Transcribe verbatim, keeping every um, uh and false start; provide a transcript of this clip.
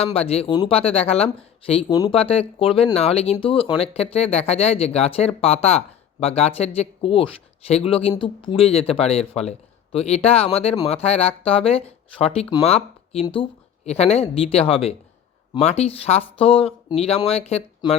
বা যে অনুপাতে দেখালাম সেই অনুপাতে করবেন, না হলে কিন্তু অনেক ক্ষেত্রে দেখা যায় যে গাছের পাতা বা গাছের যে কোষ সেগুলো কিন্তু পুড়ে যেতে পারে এর ফলে। তো এটা আমাদের মাথায় রাখতে হবে, সঠিক মাপ কিন্তু এখানে দিতে হবে। মাটির স্বাস্থ্য নিরাময় ক্ষেত্রে।